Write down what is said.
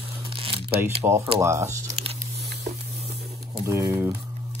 Baseball for last. We'll do.